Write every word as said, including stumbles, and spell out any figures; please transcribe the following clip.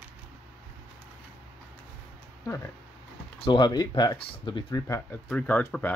All right. So we'll have eight packs. There'll be three pa- three cards per pack.